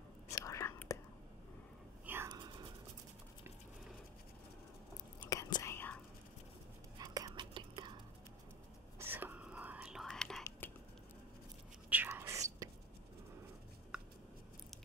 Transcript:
Seorang tu yang akan sayang, akan mendengar semua luahan hati. Trust.